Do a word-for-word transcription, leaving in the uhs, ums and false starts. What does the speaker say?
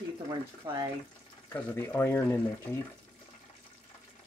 Teeth orange clay. Because of the iron in their teeth.